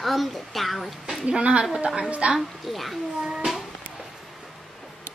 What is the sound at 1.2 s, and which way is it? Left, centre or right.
Speech, right.